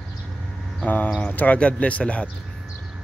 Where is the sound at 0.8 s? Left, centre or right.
Left.